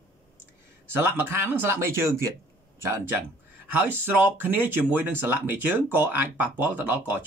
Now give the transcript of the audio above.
សន្លាក់ម្ខាងហ្នឹងសន្លាក់មេជើងទៀតច្រើនអញ្ចឹងហើយស្របគ្នាជាមួយនឹងសន្លាក់មេជើងក៏អាចប៉ះពាល់ទៅដល់ក។